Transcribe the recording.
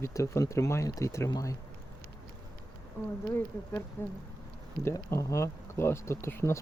Телефон тримаю, та й тримаю. О, диви, яка картина. Де? Ага, класно, то ж у нас.